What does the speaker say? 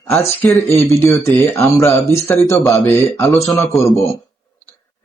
আজকের এই ভিডিওতে আমরা বিস্তারিতভাবে আলোচনা করব।